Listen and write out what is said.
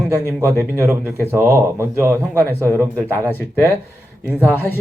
청장님과 내빈 여러분들께서 먼저 현관에서 여러분들 나가실 때 인사하시.